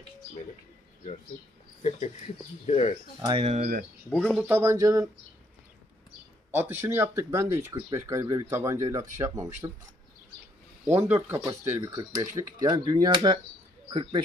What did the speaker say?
Melek görsün. Evet. Aynen öyle. Bugün bu tabancanın atışını yaptık. Ben de hiç 45 kalibre bir tabancayla atış yapmamıştım. 14 kapasiteli bir 45'lik. Yani dünyada 45